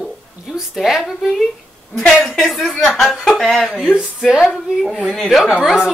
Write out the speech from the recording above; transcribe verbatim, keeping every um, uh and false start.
You stabbing me? This is not stabbing. You stabbing me? Ooh, we need to come Them bristles.